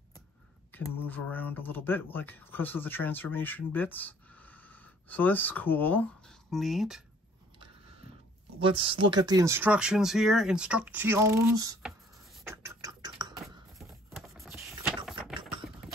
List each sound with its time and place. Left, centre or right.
0.7 s speech: centre
8.5 s speech: centre
12.4 s typing: centre
13.7 s a sound: centre
15.0 s typing: centre